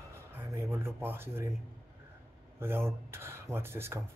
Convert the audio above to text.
I am able to pass urine without much discomfort.